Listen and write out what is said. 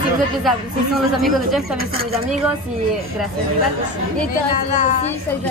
Si son los amigos de Jeff, también son mis amigos y gracias igual. Y todas aussi.